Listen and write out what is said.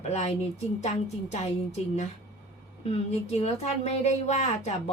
อะไรนี่จริงจังจริงใจจริง ๆ นะ จริงๆแล้วท่านไม่ได้ว่าจะ